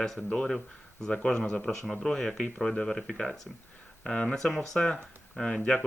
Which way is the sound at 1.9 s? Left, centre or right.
Centre.